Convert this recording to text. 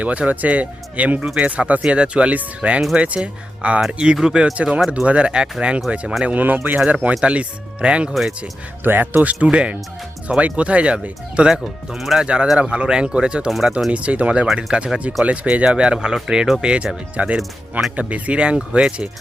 এবছর হচ্ছে এম গ্রুপে 87,044 র্যাঙ্ক হয়েছে, আর ই গ্রুপে হচ্ছে তোমার 2001 র্যাঙ্ক হয়েছে, মানে 89,045 র্যাঙ্ক হয়েছে। তো এত স্টুডেন্ট সবাই কোথায় যাবে? তো দেখো, তোমরা যারা যারা ভালো র্যাঙ্ক করেছো তোমরা তো নিশ্চয়ই তোমাদের বাড়ির কাছাকাছি কলেজ পেয়ে যাবে আর ভালো ট্রেডও পেয়ে যাবে। যাদের অনেকটা বেশি র্যাঙ্ক হয়েছে।